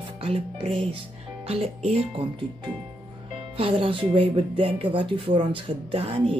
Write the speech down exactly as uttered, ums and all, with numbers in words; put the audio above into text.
Alle prijs, alle eer komt u toe. Vader, als u wij bedenken wat u voor ons gedaan heeft.